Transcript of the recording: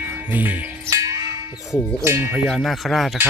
นี่ โอ้โหองค์พญานาคราชนะครั